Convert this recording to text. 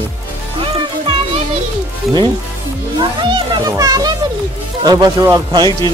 नहीं? चलो वहाँ से। अरे बस आप खाने की चीज़।